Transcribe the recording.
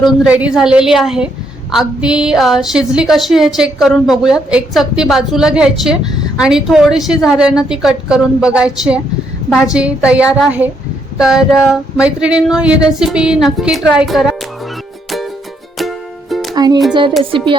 करून रेडी झालेली आहे. अगदी शिजली कशी हे चेक करून बघूयात. एक चकती बाजूला घ्यायची आहे आणि थोडीशी झाऱ्यानं ती कट करून बघायची आहे. भाजी तयार आहे. तर मैत्रिणींनो, ही रेसिपी नक्की ट्राय करा आणि जर रेसिपी